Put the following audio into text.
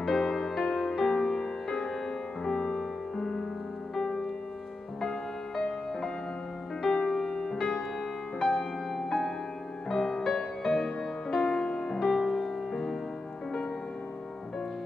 (no speech)